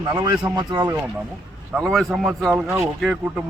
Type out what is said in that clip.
40 సంవత్సరాలుగా ఉన్నాము. 40 సంవత్సరాలుగా ఒకే కుటుంబం.